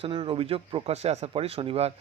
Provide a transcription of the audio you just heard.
অভিযোগ প্রকাশ্যে আসার পরই শনিবার।